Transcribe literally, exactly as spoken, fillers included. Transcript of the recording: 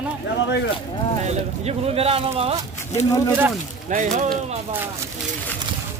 इकडून उभे राहा ना बाबा. नाही हो बाबा.